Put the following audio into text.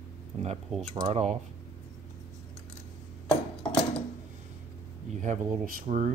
And that pulls right off. You have a little screw.